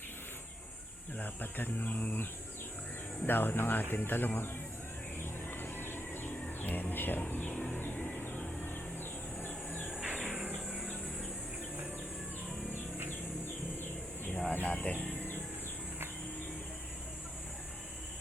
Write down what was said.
Lapad ng dahon ng ating talong, oh. Ayan na siya, oh. Ginawa natin.